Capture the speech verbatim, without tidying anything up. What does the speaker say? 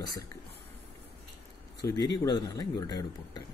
Plus இருக்குது. So இது எரியக்கூடாதனால இங்கே ஒரு டயோடு போட்டாங்க.